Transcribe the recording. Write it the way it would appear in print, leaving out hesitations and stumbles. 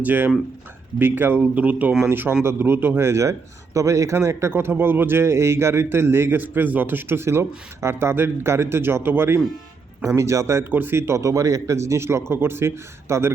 যে বিকাল দ্রুত, মানে সন্ধ্যা দ্রুত হয়ে যায়। তবে এখানে একটা কথা বলবো যে এই গাড়িতে লেগ স্পেস যথেষ্ট ছিল। আর তাদের গাড়িতে যতবারই আমি যাতায়াত করছি ততবারই একটা জিনিস লক্ষ্য করছি, তাদের।